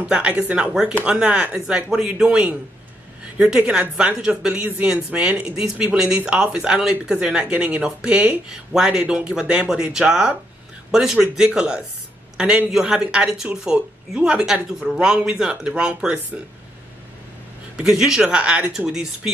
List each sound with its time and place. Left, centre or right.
0.0 s a man's voice: centre
17.7 s speech: centre